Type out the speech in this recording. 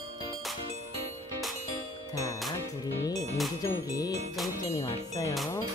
자, 둘이 옹기종기 잼잼이 왔어요.